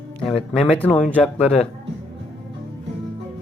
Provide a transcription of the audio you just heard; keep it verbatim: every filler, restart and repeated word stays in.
Evet, Mehmet'in oyuncakları.